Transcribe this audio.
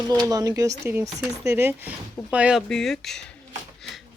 Olanı göstereyim sizlere. Bu baya büyük.